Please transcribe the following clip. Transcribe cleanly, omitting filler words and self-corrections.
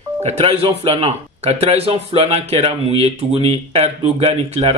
Ka trahison filanan kɛra mun ye tuguni? Erdogan tilara.